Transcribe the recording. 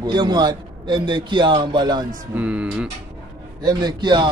You mad? Them they can't balance, man. Them they can't.